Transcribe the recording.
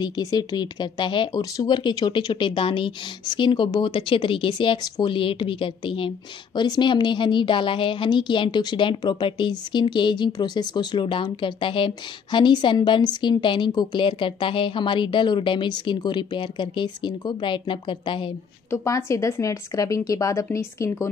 तरीके से ट्रीट करता है और शुगर के छोटे छोटे दाने स्किन को बहुत अच्छे तरीके से एक्सफोलिएट भी करते हैं। और इसमें हमने हनी डाला है। हनी की antioxidant properties skin के एजिंग प्रोसेस को स्लो डाउन करता है। हनी sunburn skin tanning को क्लियर करता है। हमारी डल और डैमेज स्किन को रिपेयर करके स्किन को ब्राइटन अप करता है। तो 5 से 10 मिनट स्क्रबिंग के बाद अपनी स्किन को